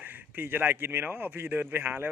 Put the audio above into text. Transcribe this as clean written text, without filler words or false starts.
พี่จะได้กินไหมเนาะ พี่เดินไปหาแล้ว